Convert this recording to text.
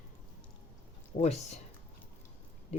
Ось.